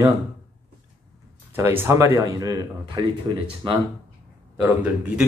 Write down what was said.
제가 이 사마리아인을 달리 표현했지만 여러분들 믿음.